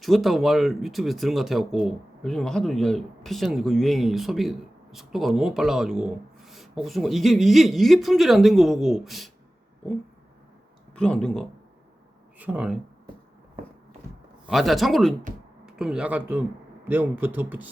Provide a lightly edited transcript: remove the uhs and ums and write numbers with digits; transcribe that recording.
죽었다고 말 유튜브에서 들은 것 같아갖고 요즘 하도 이제 패션 그 유행이 소비 속도가 너무 빨라가지고 그 순간 이게 품절이 안 된 거 보고 어? 그래 안 된가? 희한하네. 아, 자, 참고로 좀 약간 좀 내용.